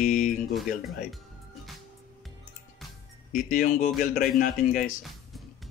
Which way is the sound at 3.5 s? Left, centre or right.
Left.